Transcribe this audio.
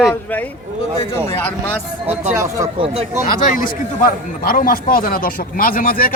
ভাই। এই জন্য আর মাছ হচ্ছে আপনার পদ্মায় কম। রাজা ইলিশ কিন্তু 12 মাস পাওয়া যায় না দর্শক, মাঝে মাঝে।